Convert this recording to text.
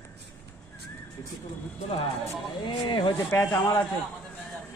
হয়েছে, প্যাচ আমার আছে।